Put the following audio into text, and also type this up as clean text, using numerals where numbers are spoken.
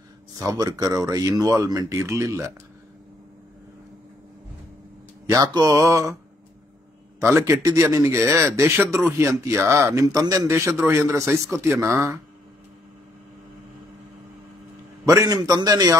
ಸಾವರ್ಕರ್ ಅವರ ಇನ್ವಾಲ್ವ್ಮೆಂಟ್ ಇರಲಿಲ್ಲ. ಯಾಕೋ ತಲೆ ಕೆಟ್ಟಿದ್ಯಾ ನಿನಗೆ? ದೇಶದ್ರೋಹಿ ಅಂತೀಯಾ? ನಿಮ್ ತಂದೆನ ದೇಶದ್ರೋಹಿ ಅಂದ್ರೆ ಸಹಿಸ್ಕೋತೀಯನಾ? ಬರೀ ನಿಮ್ ತಂದೆನ.